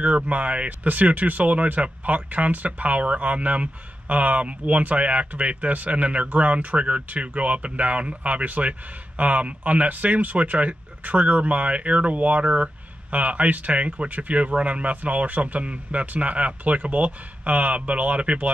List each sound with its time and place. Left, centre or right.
0.0 s speech: right